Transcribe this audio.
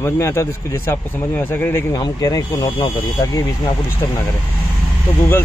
समझ में आता है तो इसको जैसे आपको समझ में ऐसा करिए, लेकिन हम कह रहे हैं इसको नोट ना करिए ताकि ये बीच में आपको डिस्टर्ब ना करे। तो गूगल।